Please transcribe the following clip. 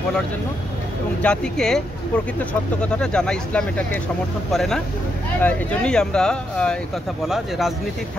বলার জন্য এবং জাতিকে প্রকৃত সত্য কথাটা জানা, ইসলাম এটাকে সমর্থন করে না। এজন্যই আমরা এই কথা বলা যে রাজনীতি।